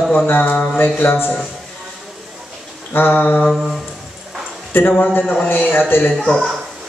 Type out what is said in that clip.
Po na may klase. Tinawagan ako ni Ate Len po.